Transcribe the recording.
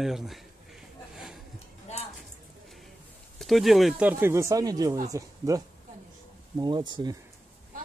Наверное. Да. Кто делает торты? Вы сами делаете, да? Конечно. Молодцы.